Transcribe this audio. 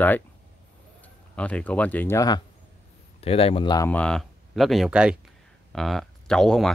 Rễ. Đó thì cô bác anh chị nhớ ha. Thì ở đây mình làm rất là nhiều cây chậu không à.